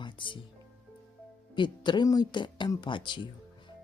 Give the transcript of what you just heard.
Підтримуйте емпатію.